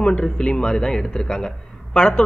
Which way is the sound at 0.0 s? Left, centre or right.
Centre.